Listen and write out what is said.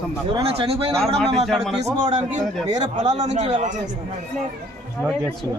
ఎవరైనా చనిపోయినా కూడా మేము అక్కడ తీసుకోవడానికి వేరే పొలాల్లో నుంచి వెళ్ళాల్సి వస్తుంది. నోట్ చేస్తున్నా.